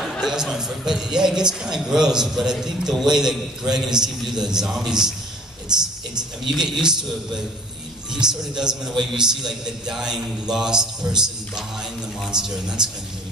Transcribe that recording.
That was my first, but yeah, it gets kind of gross. But I think the way that Greg and his team do the zombies, it's. I mean, you get used to it, but he sort of does them in a way you see like the dying, lost person behind the monster, and that's kind of